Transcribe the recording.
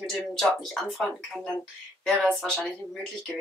Mit dem Job nicht anfreunden können, dann wäre es wahrscheinlich nicht möglich gewesen.